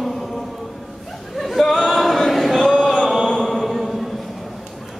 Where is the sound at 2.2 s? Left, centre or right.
Centre.